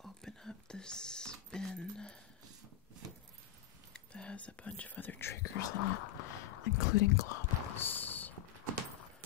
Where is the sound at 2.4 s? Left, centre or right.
Right.